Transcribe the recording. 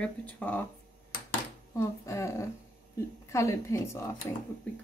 Repertoire of colored pencil, I think would be